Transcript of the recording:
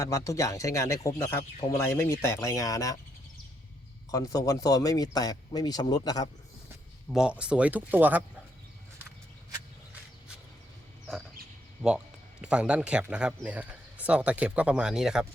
วัดทุกอย่างใช้งานได้ครบนะครับพวงมาลัยไม่มีแตกรายงานนะ คอนโซลไม่มีแตกไม่มีชำรุดนะครับ เบาะสวยทุกตัวครับ เบาะฝั่งด้าน cab นะครับเนี่ยฮะซอกตะเข็บก็ประมาณนี้นะครับ